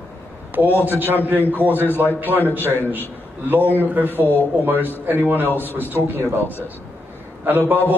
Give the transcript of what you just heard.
Or to champion causes like climate change long before almost anyone else was talking about it. And above